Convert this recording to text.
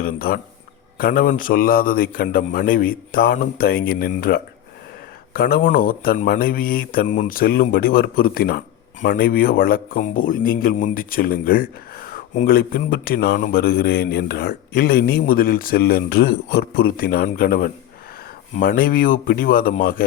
இருந்தான். கணவன் சொல்லாததைக் கண்ட மனைவி தானும் தயங்கி நின்றாள். கணவனோ தன் மனைவியை தன் முன் செல்லும்படி வற்புறுத்தினான். மனைவியோ வழக்கம் போல் நீங்கள் முந்திச் செல்லுங்கள், உங்களை பின்பற்றி நானும் வருகிறேன் என்றாள். இல்லை, நீ முதலில் செல் என்று வற்புறுத்தினான் கணவன். மனைவியோ பிடிவாதமாக.